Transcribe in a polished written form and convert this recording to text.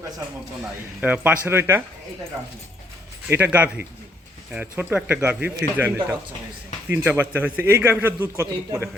বেচার মতো নাই। পাশের ওইটা? এটা গাভী। এটা গাভী, ছোট একটা গাভী ফ্রিজিয়ান। এটা তিনটা বাচ্চা হয়েছে। এই গাভীটার দুধ কতটুকু করে হয়?